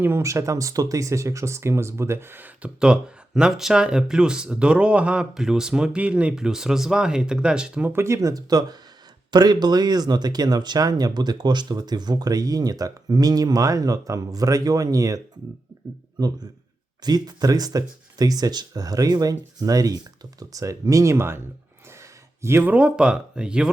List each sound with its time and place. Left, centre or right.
0.0 s speech: right
2.6 s speech: centre
7.9 s a man's voice: right
22.7 s speech: centre